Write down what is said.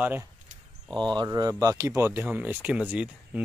है और बाकी पौधे हम इसके मज़ीद।